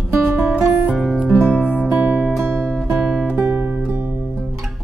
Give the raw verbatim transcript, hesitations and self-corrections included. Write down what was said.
(no speech)